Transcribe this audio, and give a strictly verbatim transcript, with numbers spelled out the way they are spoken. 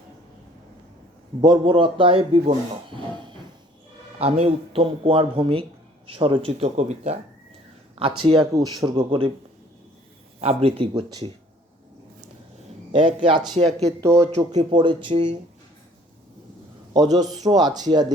বর্বরতায় বিবর্ণ। আমি উত্তম কুমার ভৌমিক স্বরচিত কবিতা আছিয়াকে উৎসর্গ করে আবৃত্তি করছি। এক আছিয়াকে তো চোখে পড়েছে, অজস্র আছিয়া।